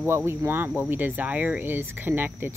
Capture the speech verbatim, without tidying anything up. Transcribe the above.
What we want, what we desire is connected.